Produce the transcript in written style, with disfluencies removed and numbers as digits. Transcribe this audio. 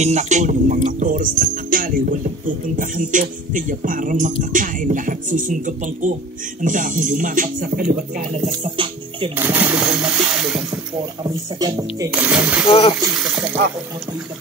Ako nung mga oras na akala walang pupuntahan ko. Kaya para makakain lahat susunggapan ko. Handa akong yumakap sa kaliwa't kanan at sapak. Kaya manalo o matalo ang suporta mo'y sagad. Kailangan ko makita sa loob mo.